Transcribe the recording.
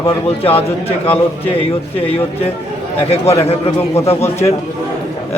বারবার বলছে আজ হচ্ছে, কাল হচ্ছে, এই হচ্ছে, এই হচ্ছে, এক একবার এক এক রকম কথা বলছেন।